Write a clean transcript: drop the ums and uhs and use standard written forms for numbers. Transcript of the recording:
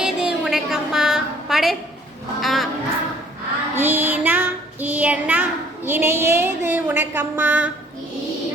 ஏது உனக்கம்மா? பாடு. ஆ. ஈனா ஈயண்ணா இணையேது உனக்கம்மா?